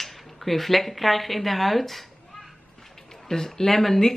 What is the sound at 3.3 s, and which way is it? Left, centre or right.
Speech, centre.